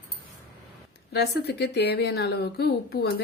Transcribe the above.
ரசத்துக்கு தேவையான அளவுக்கு உப்பு வந்து